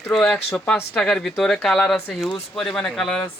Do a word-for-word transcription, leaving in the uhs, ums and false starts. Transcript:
মাত্র একশো পাঁচ টাকার ভিতরে কালার আছে, হিউজ পরিমাণে কালার আছে।